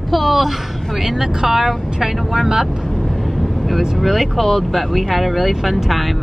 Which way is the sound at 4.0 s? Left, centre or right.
Centre.